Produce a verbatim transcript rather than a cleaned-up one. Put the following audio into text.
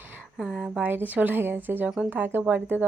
বাইরে চলে গেছে। যখন থাকে বাড়িতে।